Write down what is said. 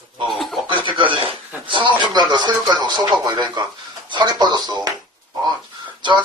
엊그저께까지 수능 준비한다 새벽까지 막 수업하고 막 이러니까 살이 빠졌어. 아,